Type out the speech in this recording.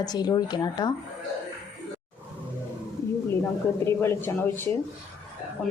ഒഴിക്കണം കേട്ടോ. ഈ ഉള്ളി നമുക്ക് ഇത്തിരി വെളിച്ചെണ്ണ ഒഴിച്ച്.